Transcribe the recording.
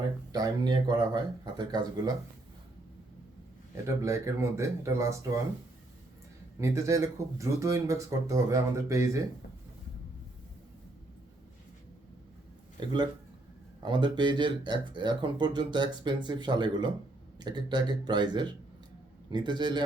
অনেক টাইম নিয়ে করা হয় হাতের কাজগুলো। এটা ব্ল্যাকের মধ্যে, এটা লাস্ট ওয়ান। নিতে চাইলে খুব দ্রুত ইনবক্স করতে হবে আমাদের পেজে। এগুলা আমাদের পেজের এখন পর্যন্ত এক্সপেন্সিভ শাল, এগুলো এক একটা এক এক প্রাইজের। নিতে চাইলে।